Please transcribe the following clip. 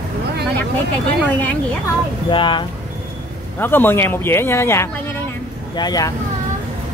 Mà đặc biệt là chỉ 10.000 dĩa thôi. Dạ. Nó có 10.000 một dĩa nha cả nhà. Quay ngay đây nè. Dạ dạ.